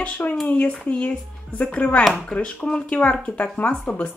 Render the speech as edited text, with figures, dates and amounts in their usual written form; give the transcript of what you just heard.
Смешивание, если есть. Закрываем крышку мультиварки, так масло быстрее.